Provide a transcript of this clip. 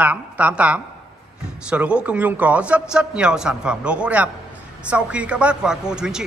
888. Sở đồ gỗ Công Nhung có rất rất nhiều sản phẩm đồ gỗ đẹp. Sau khi các bác và cô chú anh chị.